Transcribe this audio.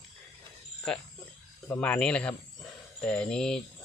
ก็ ประมาณนี้แหละครับ แต่นี้